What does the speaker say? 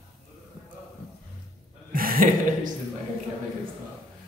She's like, I can't make it stop.